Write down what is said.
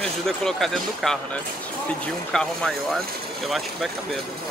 Me ajuda a colocar dentro do carro, né? Se pedir um carro maior, eu acho que vai caber. Vamos lá.